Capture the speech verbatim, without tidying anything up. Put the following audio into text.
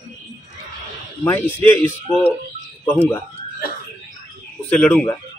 मैं इसलिए इसको कहूँगा, उससे लड़ूंगा।